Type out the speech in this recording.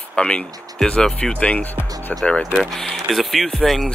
I mean, there's a few things, set that right there. There's a few things.